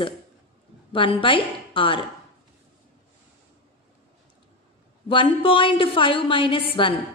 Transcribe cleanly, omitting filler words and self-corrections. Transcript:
1 by R. 1.5 minus 1.